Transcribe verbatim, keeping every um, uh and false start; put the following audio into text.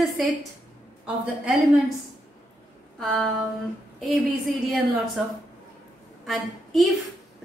A set of the elements um, A, B, C, D and lots of, and if